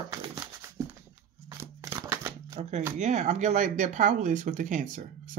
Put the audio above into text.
Okay, yeah, I'm getting like they're powerless with the Cancer.